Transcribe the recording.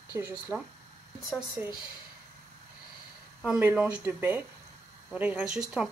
Qui est juste là. Ça, c'est un mélange de baies. Voilà, il reste juste un